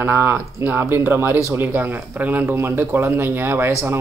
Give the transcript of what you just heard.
வேணாம் அப்படின்ற மாதிரி சொல்லியிருக்காங்க. ப்ரெக்னென்ட் உமன்ட்டு, குழந்தைங்க, வயசானவங்க.